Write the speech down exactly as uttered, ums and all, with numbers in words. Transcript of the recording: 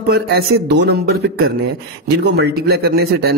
पर ऐसे दो नंबर पिक करने हैं जिनको मल्टीप्लाई करने से टेन।